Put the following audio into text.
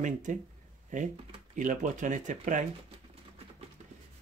¿Eh? Y lo he puesto en este spray.